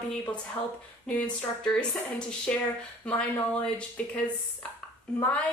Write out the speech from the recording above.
Be able to help new instructors and to share my knowledge, because my